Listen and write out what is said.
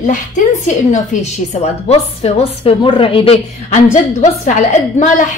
رح تنسي انه في شيء سواد. وصفه مرعبة عن جد، وصفه على قد ما.